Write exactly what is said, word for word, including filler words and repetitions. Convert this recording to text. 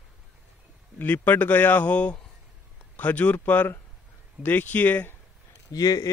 लिपट गया हो खजूर पर। देखिए ये।